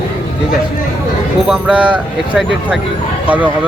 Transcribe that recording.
ঠিক আছে, খুব আমরা এক্সাইটেড থাকি কবে হবে।